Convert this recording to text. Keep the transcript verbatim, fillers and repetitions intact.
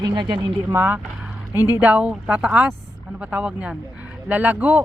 Hinga dyan, hindi ma, hindi daw tataas. Ano ba tawag niyan? Lalago.